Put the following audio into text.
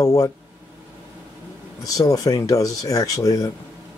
What the cellophane does actually, that.